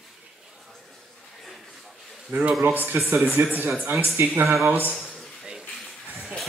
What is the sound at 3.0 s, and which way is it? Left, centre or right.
Speech, right.